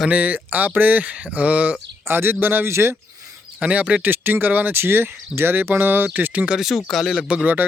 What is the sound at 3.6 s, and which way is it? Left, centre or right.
Speech, right.